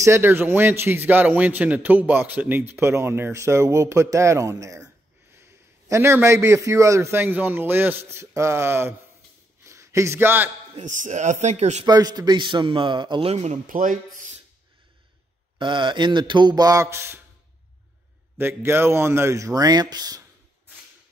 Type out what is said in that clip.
Said there's a winch. He's got a winch in the toolbox that needs put on there, so we'll put that on there. And there may be a few other things on the list. He's got, I think there's supposed to be some aluminum plates in the toolbox that go on those ramps.